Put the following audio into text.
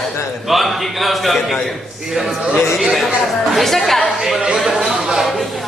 Bon, Quique, no, és que Aquest noi. Li he dit És a casa.